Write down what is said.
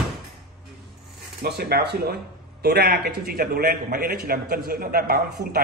Nó sẽ báo, xin lỗi, tối đa cái chương trình chặt đồ len của máy Elex chỉ là 1,5 cân, nó đã báo là full tải.